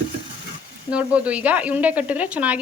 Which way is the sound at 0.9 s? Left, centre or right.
Centre.